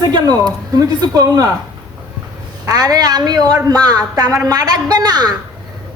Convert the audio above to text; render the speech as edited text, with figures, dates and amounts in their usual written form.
কেন তুমি কিছু কও না? আরে আমি ওর মা, তা আমার মা ডাকবে না?